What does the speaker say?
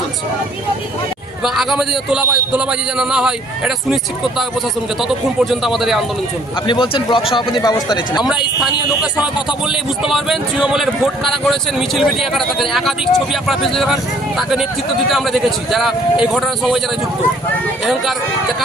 চলছে। এবং আগামী দিনে তোলাবাজি যেন না হয়, এটা সুনিশ্চিত করতে হবে প্রশাসনকে। ততক্ষণ পর্যন্ত আমাদের এই আন্দোলন চলবে। আপনি বলছেন ব্লক সভাপতি ব্যবস্থা নিচ্ছেন। আমরা এই স্থানীয় লোকের সঙ্গে কথা বললেই বুঝতে পারবেন তৃণমূলের ভোট কারা করেছেন, মিছিল মিটিং কারা থাকেন। একাধিক ছবি আপনারা পেছনে দেখান, তাকে নেতৃত্ব দিতে আমরা দেখেছি যারা এই ঘটনার সঙ্গে যারা যুক্ত। এখানকার।